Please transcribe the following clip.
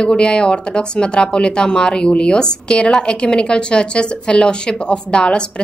കൂടിയായ orthodox മെത്രാപ്പൊലിത്ത Mar Yulios, Kerala ecumenical churches fellowship of Dallas.